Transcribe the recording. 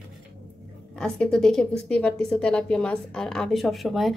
আজকে তো দেখে বুঝতেই পারতেছো তেলাপিয়া মাছ। আর আমি সব সময়